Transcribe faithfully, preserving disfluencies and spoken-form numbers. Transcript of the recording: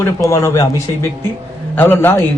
করে প্রমাণ হবে আমি সেই ব্যক্তি? আমি বললাম না, এই।